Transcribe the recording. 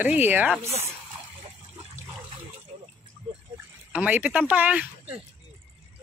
Three, ups. Ang maipitan pa.